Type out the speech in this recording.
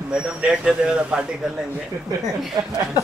Madam date दे देगा तो party कर लेंगे।